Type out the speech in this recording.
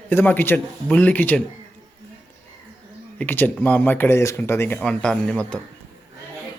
ఇది మా కిచెన్, బుల్లి కిచెన్. ఈ కిచెన్ మా అమ్మ ఇక్కడే చేసుకుంటుంది ఇంకా వంట అన్ని మొత్తం.